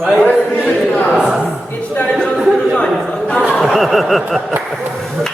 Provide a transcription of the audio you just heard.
I czytałem Różańca.